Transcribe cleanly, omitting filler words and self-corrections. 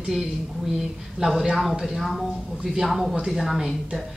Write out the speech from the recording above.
In cui lavoriamo, operiamo o viviamo quotidianamente.